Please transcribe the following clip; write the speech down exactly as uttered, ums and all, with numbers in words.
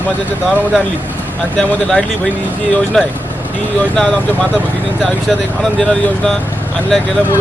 समाजाच्या दारामध्ये आणली आणि त्यामध्ये लाडली बहीण ही जी योजना आहे, ही योजना आज आमच्या माता भगिनींच्या आयुष्यात एक आनंद देणारी योजना आणल्या गेल्यामुळं.